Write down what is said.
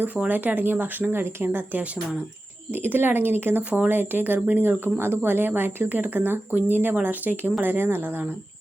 Folate അടങ്ങിയ ഭക്ഷണം കഴിക്കേണ്ടത് അത്യാവശ്യമാണ്. ഇതിലടങ്ങിയിരിക്കുന്ന ഫോളേറ്റ് ഗർഭിണികൾക്കും അതുപോലെ വയറ്റിൽ കിടക്കുന്ന കുഞ്ഞിൻ്റെ വളർച്ചയ്ക്കും വളരെ നല്ലതാണ്.